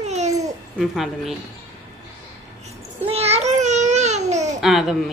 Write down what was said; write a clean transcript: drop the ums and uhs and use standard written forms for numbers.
അത് മീൻ. അത്.